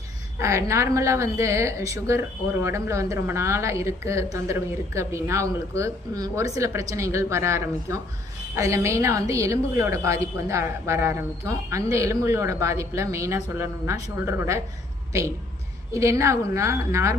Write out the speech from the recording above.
நார்மலாக வந்து சுகர் ஒரு உடம்புல வந்து ரொம்ப நாளாக இருக்குது, தொந்தரவு இருக்குது அப்படின்னா அவங்களுக்கு ஒரு சில பிரச்சனைகள் வர ஆரம்பிக்கும். அதில் மெயினாக வந்து எலும்புகளோட பாதிப்பு வந்து வர ஆரம்பிக்கும். அந்த எலும்புகளோட பாதிப்பில் மெயினாக சொல்லணும்னா ஷோல்டரோட பெயின். இது என்ன ஆகும்னா,